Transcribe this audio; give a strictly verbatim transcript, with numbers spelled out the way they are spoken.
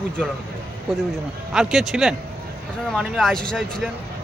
উজ্জ্বলন করে। প্রদীপ উজ্জ্বলন। আর কে ছিলেন? তার সঙ্গে মাননীয় আইসি সাহেব ছিলেন।